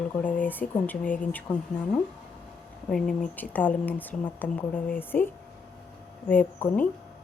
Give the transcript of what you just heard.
కూడా వేసి కొంచెం వేగించుకుంటున్నాను. ఎండుమిర్చి తాలింపు దినుసులు మొత్తం కూడా వేసి వేపుకొని.